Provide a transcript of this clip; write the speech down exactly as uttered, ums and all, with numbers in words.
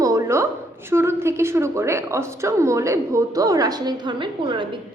মৌল শুরু থেকে শুরু করে অষ্টম মৌলে ভৌত ও রাসায়নিক ধর্মের পুনরাবৃত্তি।